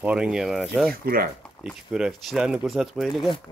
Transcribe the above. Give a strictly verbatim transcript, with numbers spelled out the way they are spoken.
Qoringa mana shu. Ikki kurak. Ikki kurak. Tishlarni ko'rsatib qo'yaylik a.